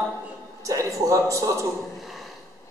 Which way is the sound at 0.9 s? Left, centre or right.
Right.